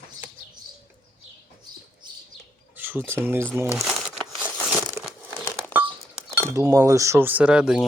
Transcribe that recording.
Що це, не знаю. Думали, що всередині.